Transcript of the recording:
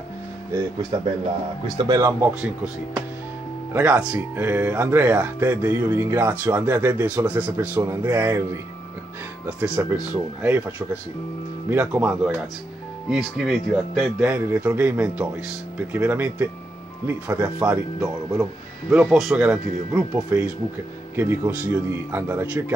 Questa bella unboxing così. Ragazzi, Andrea, Ted, io vi ringrazio. Andrea, Ted sono la stessa persona, Andrea, Henry, la stessa persona. E io faccio casino. Mi raccomando ragazzi, iscrivetevi a Ted Henry Retro Game and Toys, perché veramente lì fate affari d'oro, ve lo posso garantire io. Gruppo Facebook che vi consiglio di andare a cercare.